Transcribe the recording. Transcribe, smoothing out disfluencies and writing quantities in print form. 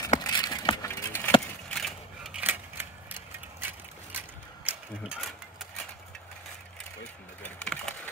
Yeah.